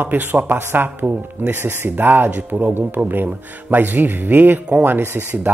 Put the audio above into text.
Pessoa passar por necessidade, por algum problema, mas viver com a necessidade.